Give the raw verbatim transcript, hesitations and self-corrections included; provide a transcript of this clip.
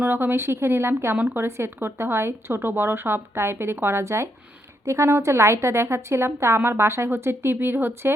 রকমে শিখে নিলাম কেমন করে সেট করতে হয়, ছোট বড় সব টাইপেরই করা যায়। তো এখানে হচ্ছে লাইটটা দেখাচ্ছিলাম। তা আমার বাসায় হচ্ছে টিভির হচ্ছে।